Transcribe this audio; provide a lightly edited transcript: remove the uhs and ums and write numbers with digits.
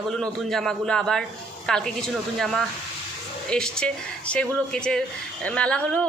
নতুন জামাগুলো আবার কালকে কিছু নতুন জামা এসছে, সেগুলো কেচে মেলা হলো।